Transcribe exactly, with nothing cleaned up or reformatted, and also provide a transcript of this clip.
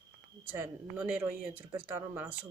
Cioè, non ero io a interpretarlo, ma la sua.